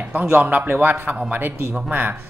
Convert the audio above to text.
ต้องยอมรับเลยว่าทำออกมาได้ดีมากๆ